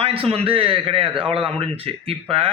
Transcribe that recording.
பாயிண்ட்ஸும் வந்து கிடையாது. அவ்வளோதான், முடிஞ்சுச்சு. இப்போ.